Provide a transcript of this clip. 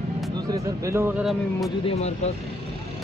दूसरे सर बेलों वगैरह में भी मौजूद है हमारे पास।